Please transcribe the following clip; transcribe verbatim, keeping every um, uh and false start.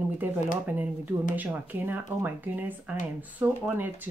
We develop and then we do a major arcana. Oh my goodness, I am so honored to.